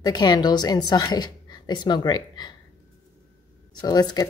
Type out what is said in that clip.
the candles inside. They smell great. So let's get